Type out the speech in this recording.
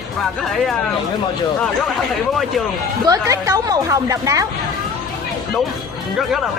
Và có thể với môi trường. Rất là thân thiện với môi trường. Với kết cấu màu hồng độc đáo. Đúng, rất rất là.